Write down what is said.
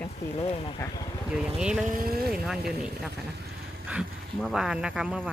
จังสีเลยนะคะ อยู่อย่างนี้เลยนอนอยู่นี่นะคะนะ เมื่อวานนะคะ เมื่อวาน